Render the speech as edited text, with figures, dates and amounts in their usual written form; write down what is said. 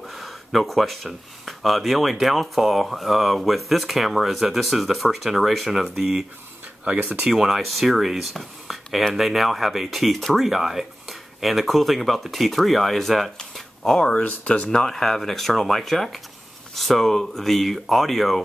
No question. The only downfall with this camera is that this is the first generation of the, I guess, the T1i series, and they now have a T3i. And the cool thing about the T3i is that ours does not have an external mic jack, so the audio